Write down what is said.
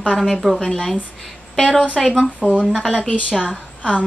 Para may broken lines. Pero sa ibang phone, nakalagay siya.